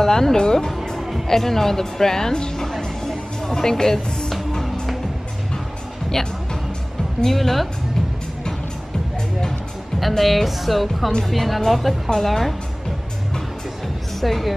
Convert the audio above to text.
Zalando. I don't know the brand. I think it's, yeah, New Look. And they're so comfy and I love the color. So good.